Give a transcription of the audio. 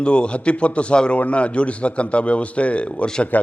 ಒಂದು 10-20 ಸಾವಿರವನ್ನು ಜೋಡಿಸತಕ್ಕಂಥ ವ್ಯವಸ್ಥೆ ವರ್ಷಕ್ಕೆ.